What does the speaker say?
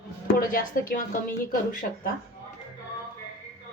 थोडं जास्त किंवा कमीही करू शकता.